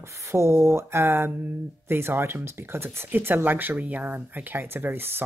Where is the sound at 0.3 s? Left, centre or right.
Right.